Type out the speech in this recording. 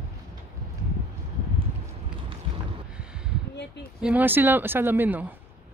May mga salamin, no?